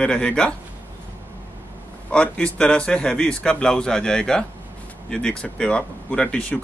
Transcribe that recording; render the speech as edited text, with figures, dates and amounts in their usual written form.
रहेगा और इस तरह से हैवी इसका ब्लाउज आ जाएगा। ये देख सकते हो आप, पूरा टिश्यू।